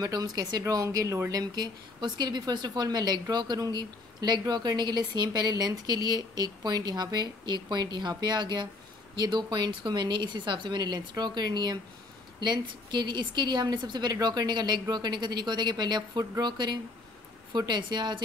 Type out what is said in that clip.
डर्मेटोम्स कैसे ड्रॉ होंगे lower limb के, उसके लिए भी first of all मैं लेग ड्रॉ करूँगी। लेग ड्रॉ करने के लिए सेम पहले लेंथ के लिए एक पॉइंट यहाँ पे, एक पॉइंट यहाँ पे आ गया। ये दो पॉइंट्स को मैंने इस हिसाब से मैंने लेंथ ड्रॉ करनी है। लेंथ के लिए, इसके लिए हमने सबसे पहले ड्रॉ करने का, लेग ड्रॉ करने का तरीका होता है कि पहले आप फुट ड्रॉ करें, फुट ऐसे आ जाए।